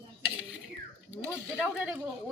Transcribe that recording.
মধ্যেটা উঠে নেবো।